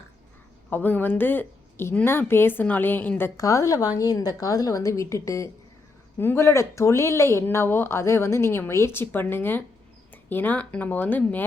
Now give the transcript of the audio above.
அவங்க வந்து என்ன பேசுனாலையும் இந்த காதில் வாங்கி இந்த காதில் வந்து விட்டுட்டு உங்களோட தொழிலில் என்னவோ அதை வந்து நீங்கள் முயற்சி பண்ணுங்கள். ஏன்னா நம்ம வந்து.